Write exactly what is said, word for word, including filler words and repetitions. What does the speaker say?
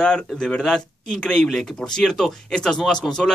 De verdad increíble. Que por cierto, estas nuevas consolas